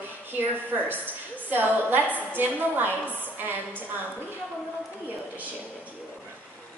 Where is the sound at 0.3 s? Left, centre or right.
Right.